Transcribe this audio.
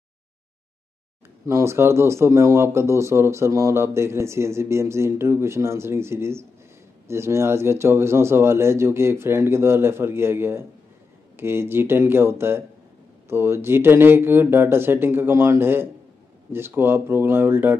नमस्कार दोस्तों, मैं हूं आपका दोस्त सौरभ शर्मा और आप देख रहे हैं CNC BMC interview question answering series, जिसमें आज का 24वां सवाल है जो कि एक फ्रेंड के द्वारा रेफ़र किया गया है कि G10 क्या होता है। तो G10 एक डाटा सेटिंग का कमांड है जिसको आप प्रोग्रामेबल डाटा।